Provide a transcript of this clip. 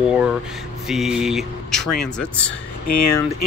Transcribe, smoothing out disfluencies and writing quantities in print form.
For the Transits. And